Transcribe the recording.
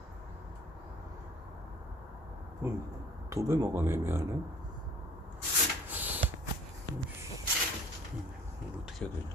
도배마감 애매하네. 이걸 어떻게 해야 되냐.